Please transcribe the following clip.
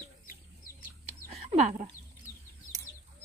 बाख्रा।